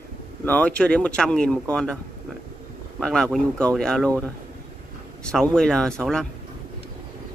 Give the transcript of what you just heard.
Nó chưa đến 100.000 một con đâu. Bác nào có nhu cầu thì alo thôi. 60L65.